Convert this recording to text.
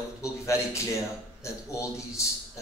It will be very clear that all these